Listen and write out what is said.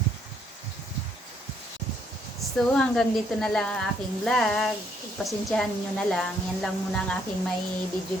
So, hanggang dito na lang ang aking vlog. Pasensyahan nyo na lang. Yan lang muna ang aking may video.